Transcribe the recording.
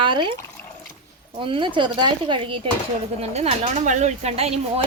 ഒന്ന് ചെറുതായിട്ട് കഴുകിയിട്ട് ഒഴിച്ചു കൊടുക്കുന്നുണ്ട്. നല്ലോണം വെള്ളം ഒഴിക്കണ്ട. ഇനി മോര്.